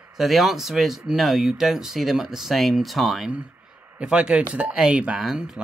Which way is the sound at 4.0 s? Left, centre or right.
Centre.